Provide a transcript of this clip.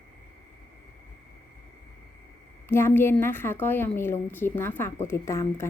ยามเย็นนะคะก็ยังมีลงคลิปนะฝากกดติดตามกัน